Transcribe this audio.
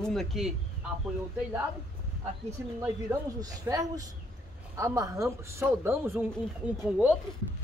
Coluna que apoiou o telhado. Aqui em cima nós viramos os ferros, amarramos, soldamos um com o outro.